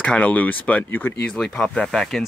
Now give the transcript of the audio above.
Kind of loose, but you could easily pop that back in.